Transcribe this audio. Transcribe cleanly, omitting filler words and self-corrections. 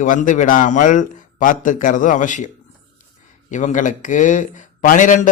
வந்து விடாமல் பார்த்துக்கிறதும் அவசியம். இவங்களுக்கு 12.